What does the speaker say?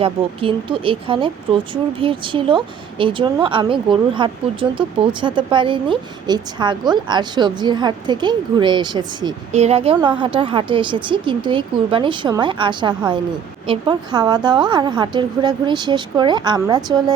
যাব, কিন্তু এখানে প্রচুর ভিড় ছিল, এই জন্য আমি গরুর হাট পর্যন্ত পৌঁছাতে পারিনি। এই ছাগল আর সবজির হাট থেকেই ঘুরে এসেছি। এর আগেও নওহাটার হাটে এসেছি, কিন্তু এই কুরবানির সময় আসা হয়নি। এরপর খাওয়া দাওয়া আর হাটের ঘোরাঘুরি শেষ করে আমরা চলে